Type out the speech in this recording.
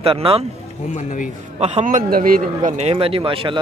नाम? मोहम्मद नवीद। मोहम्मद नवीद इनका नेम है जी माशाल्लाह।